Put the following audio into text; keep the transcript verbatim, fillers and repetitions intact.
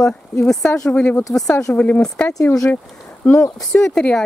И высаживали, вот высаживали мы с Катей уже. Но все это реально.